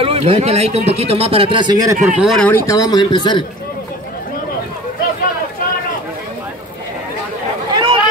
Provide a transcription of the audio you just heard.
Lo de este ladito un poquito más para atrás, señores, por favor. Ahorita vamos a empezar.